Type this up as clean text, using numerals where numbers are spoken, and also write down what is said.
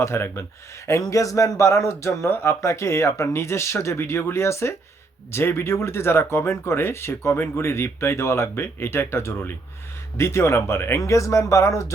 মাথায় রাখবেন। এঙ্গেজমেন্ট বাড়ানোর জন্য আপনাকে আপনার নিজস্ব যে ভিডিওগুলি আছে, যে ভিডিওগুলিতে যারা কমেন্ট করে সে কমেন্টগুলি রিপ্লাই দেওয়া লাগবে, এটা একটা জরুরি। দ্বিতীয় নাম্বার, এঙ্গেজমেন্ট বাড়ানোর